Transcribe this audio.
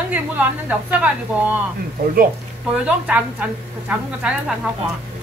게 물어왔는데 없어가지고. 돌도. 돌돔 작은 거 자연산 하고.